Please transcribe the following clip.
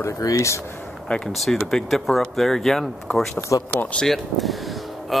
Degrees. I can see the Big Dipper up there again. Of course, the flip won't see it.